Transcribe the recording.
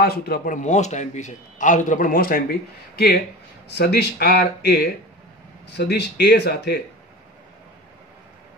સૂત્ર પણ most IMP છે. આ સૂત્ર પણ મોસ્ટ આઈએમપી કે સદિશ આર એ સદિશ એ સાથે.